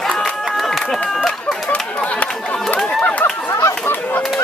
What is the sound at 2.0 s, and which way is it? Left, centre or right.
Chatter, left.